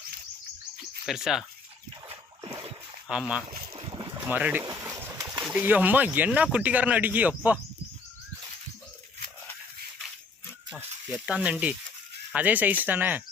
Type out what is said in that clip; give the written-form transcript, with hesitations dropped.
பெருசா? ஆமாம், மரடு. ஐயோ அம்மா, என்ன குட்டிக்காரன் அடிக்கி அப்பா. எத்தான் தண்டி, அதே சைஸ் தானே.